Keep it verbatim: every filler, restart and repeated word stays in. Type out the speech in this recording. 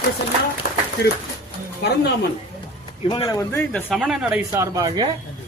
பிரசன்னா, திரு பரந்தாமன் இவங்களை வந்து இந்த சமண நடை சார்பாக.